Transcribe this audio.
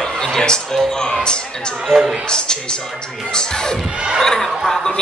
Against all odds and to always chase our dreams. We're gonna have a problem.